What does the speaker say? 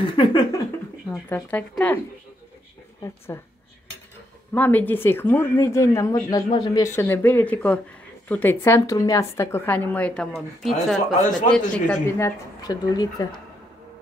No to tak, tak. To co? Mamy dzisiaj chmurny dzień, nad morzem jeszcze nie byli, tylko tutaj centrum miasta, kochani moje, tam mam pizza, Ale słońce kosmetyczny świeci. Gabinet przed ulicą.